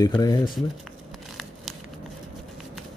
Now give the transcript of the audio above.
देख रहे हैं इसमें।